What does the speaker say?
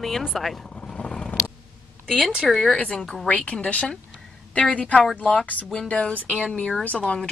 The inside. The interior is in great condition. There are the powered locks, windows, and mirrors along the